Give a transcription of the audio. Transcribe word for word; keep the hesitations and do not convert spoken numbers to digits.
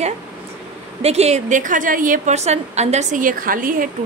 है। देखिए, देखा जाए ये पर्सन अंदर से ये खाली है, टूट।